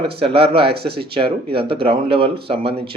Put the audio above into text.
మనకి సెల్లార్లో యాక్సెస్ ఇచ్చారు. ఇదంతా గ్రౌండ్ లెవెల్ సంబంధించిన.